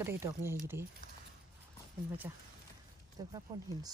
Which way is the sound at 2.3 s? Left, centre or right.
Centre.